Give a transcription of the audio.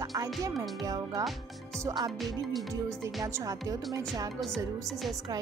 Idea मिल गया होगा। सो आप डेली वीडियोस देखना चाहते हो तो मेरे चैनल को ज़रूर से सब्सक्राइब।